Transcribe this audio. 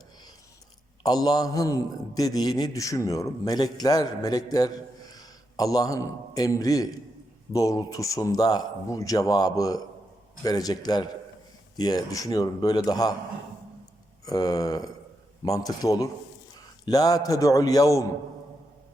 Allah'ın dediğini düşünmüyorum. Melekler Allah'ın emri doğrultusunda bu cevabı verecekler diye düşünüyorum. Böyle daha mantıklı olur. La ted'ul yevm.